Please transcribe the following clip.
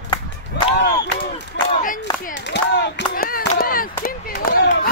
Канча. Чемпион!